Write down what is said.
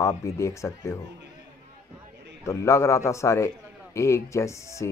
आप भी देख सकते हो। तो लग रहा था सारे एक जैसे।